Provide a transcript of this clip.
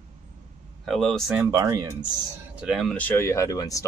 Hello Sambarians. Today I'm going to show you how to install